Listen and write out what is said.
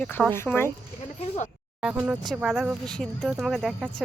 খাওয়ার সময়। এখন হচ্ছে বাঁধাকপি সিদ্ধ তোমাকে দেখাচ্ছে।